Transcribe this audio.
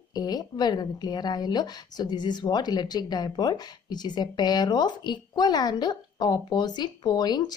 A വരുന്നത്. Clear ആയല്ലോ? So this is what electric dipole, which is a pair of equal and opposite point.